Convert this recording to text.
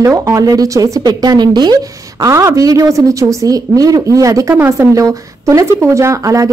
Already చేసి పెట్టానండి. ఆ వీడియోస్ని చూసి మీరు ఈ అధిక మాసంలో తులసి పూజ అలాగే